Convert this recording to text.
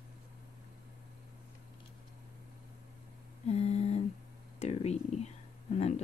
And 3. And then